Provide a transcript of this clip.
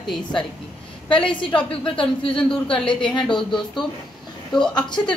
23 तारीख की। पहले इसी टॉपिक पर कंफ्यूजन दूर कर लेते हैं दोस्तों। तो अक्षय।